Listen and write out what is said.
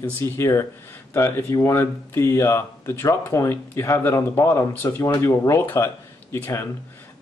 You can see here that if you wanted the drop point, you have that on the bottom. So if you want to do a roll cut, you can.